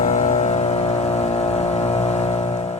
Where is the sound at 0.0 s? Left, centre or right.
Centre.